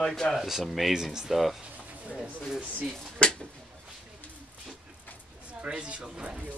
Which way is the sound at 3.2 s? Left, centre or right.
Centre.